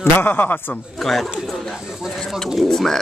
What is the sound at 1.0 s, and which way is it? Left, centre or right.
Speech, centre.